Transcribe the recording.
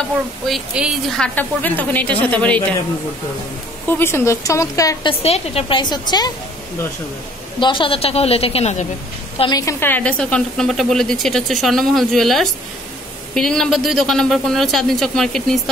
ওই এই যে হারটা পরবেন তখন এটার সাথে আবার এইটা খুবই সুন্দর চমৎকার একটা সেট। এটার প্রাইস হচ্ছে 10,000। 10,000 টাকা হলে এটা কেনা যাবে। তো আমি এখানকার অ্যাড্রেস আর কন্ট্যাক্ট নাম্বারটা বলে দিচ্ছি। এটা হচ্ছে স্বর্ণমহল jewellers, building number 2, দোকান নম্বর 15, চাঁদনি চক মার্কেট, নিচতলা।